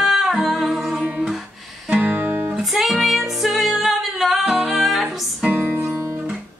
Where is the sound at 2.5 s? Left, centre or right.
Centre.